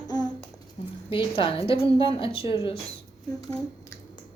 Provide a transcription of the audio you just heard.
Bir tane de bundan açıyoruz.